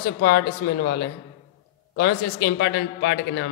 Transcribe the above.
से पार्ट इसमें इन्वॉल्व हैं, कौन से इसके इंपॉर्टेंट पार्ट के नाम?